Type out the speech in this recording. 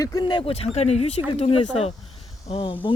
끝내고 잠깐의 휴식을 통해서.